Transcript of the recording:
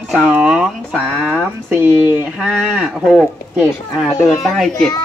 2 3 4 5 6 7เดินได้7